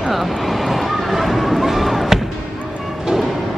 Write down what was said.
Oh.